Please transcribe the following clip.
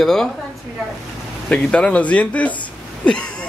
¿Quedó? ¿Se quitaron los dientes?